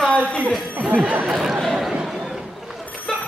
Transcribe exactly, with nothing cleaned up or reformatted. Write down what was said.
El tigre.